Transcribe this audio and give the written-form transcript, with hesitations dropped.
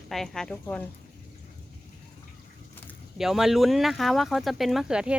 ไปค่ะทุกคน เดี๋ยวมาลุ้นนะคะ ว่าเขาจะเป็นมะเขือเทศ